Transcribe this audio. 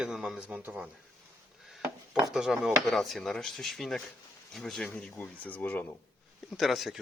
Jeden mamy zmontowany. Powtarzamy operację na reszcie świnek i będziemy mieli głowicę złożoną. I teraz jak